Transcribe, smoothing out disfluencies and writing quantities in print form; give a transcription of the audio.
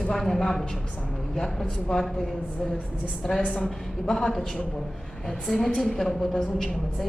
Навичок саме, як працювати зі стресом і багато чого. Це не тільки робота з учнями, це